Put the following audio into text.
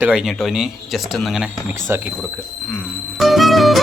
ഇട്ട് കഴിഞ്ഞിട്ടോ ഇനി ജസ്റ്റ് ഒന്നിങ്ങനെ മിക്സാക്കി കൊടുക്കുക.